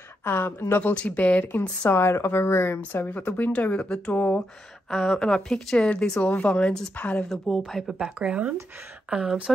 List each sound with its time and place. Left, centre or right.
0.2 s speech: left
1.9 s speech: left
4.8 s speech: centre
7.2 s speech: centre
8.0 s speech: centre